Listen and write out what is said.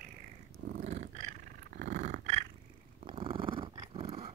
(no speech)